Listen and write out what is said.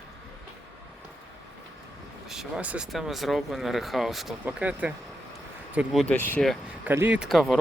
Дощова система зроблена, рехау, склопакети. Тут буде ще калітка, ворота.